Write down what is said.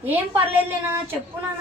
ఏం పర్లేదులే నాన్న, చెప్పు నాన్న.